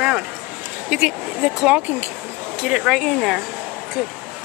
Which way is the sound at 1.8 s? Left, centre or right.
Right.